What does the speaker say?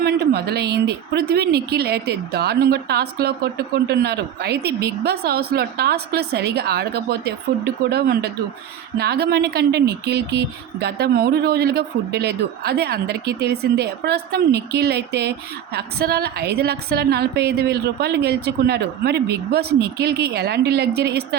మొదలయ్యింది. పృథ్వీ, నిఖిల్ అయితే దారుణంగా టాస్క్లో కొట్టుకుంటున్నారు. అయితే బిగ్ బాస్ హౌస్లో టాస్క్లు సరిగా ఆడకపోతే ఫుడ్ కూడా ఉండదు. నాగమణి కంటే నిఖిల్కి గత 3 రోజులుగా ఫుడ్ లేదు. అదే అందరికీ తెలిసిందే. ప్రస్తుతం నిఖిల్ అయితే అక్షరాల 5,45,000 రూపాయలు గెలుచుకున్నాడు. మరి బిగ్ బాస్ నిఖిల్కి ఎలాంటి లగ్జరీ ఇస్తారు?